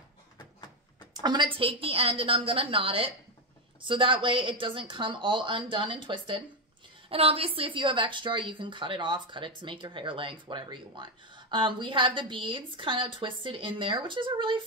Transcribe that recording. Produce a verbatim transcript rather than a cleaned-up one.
I'm gonna take the end and I'm gonna knot it so that way it doesn't come all undone and twisted. And obviously if you have extra, you can cut it off, cut it to make your hair length, whatever you want. Um, we have the beads kind of twisted in there, which is a really